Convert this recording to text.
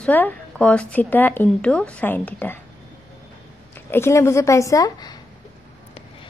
চোৱা, cos theta into sine theta। এইখিনি বুজি পাইছা?